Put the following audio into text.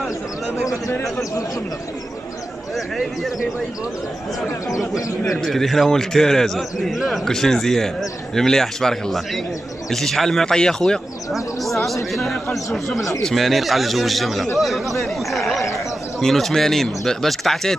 كي داير هو الترازو كلشي مزيان المليح تبارك الله. قلتي شحال معطيه أخويا؟ 80 قال جوج جملة. 82 باش قطعتي.